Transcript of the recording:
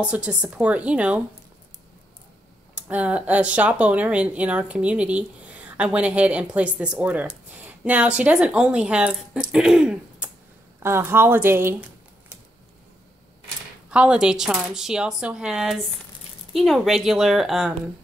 Also to support, you know, a shop owner in our community, I went ahead and placed this order. Now, she doesn't only have a holiday charms. She also has, you know, regular